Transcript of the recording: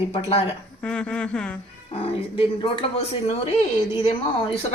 ఇప్పట్లాగా. దీన్ని రోట్లో పోసి నూరి, ఇదేమో ఇసుక.